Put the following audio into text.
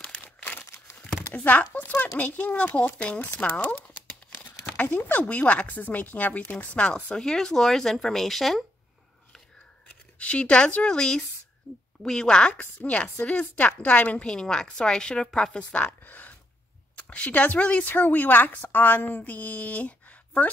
Is that what's making the whole thing smell? I think the WeeWax is making everything smell. So here's Laura's information. She does release WeeWax. Yes, it is diamond painting wax. Sorry, I should have prefaced that. She does release her WeeWax on the first